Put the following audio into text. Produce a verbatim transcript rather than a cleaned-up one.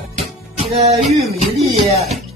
这个玉米粒。